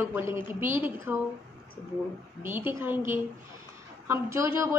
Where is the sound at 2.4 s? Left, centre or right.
Centre.